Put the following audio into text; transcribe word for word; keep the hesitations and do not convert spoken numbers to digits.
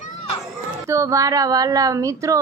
તો મારા વાલા મિત્રો.